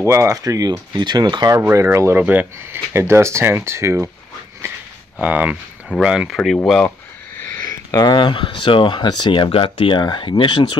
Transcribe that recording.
Well. After you tune the carburetor a little bit, it does tend to run pretty well. So let's see, I've got the ignition switch.